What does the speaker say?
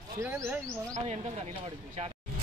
వెనకకు రా, నిలబడు.